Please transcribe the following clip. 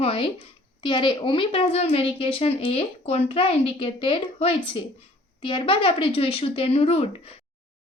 હોય ત્યારે ઓમિપ્રાઝોલ મેડિકેશન એ contra indicated હોય છે. ત્યારબાદ આપણે જોઈશું તેનું રૂટ.